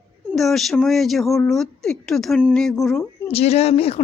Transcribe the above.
দেওয়ার সময় এই যে হলুদ, একটু ধনে গুঁড়ো, জিরা আমি এখন।